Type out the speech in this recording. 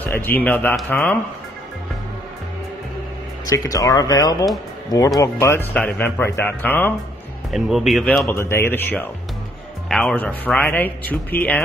@gmail.com. Tickets are available, boardwalkbuds.eventbrite.com, and will be available the day of the show. Hours are Friday, 2 p.m.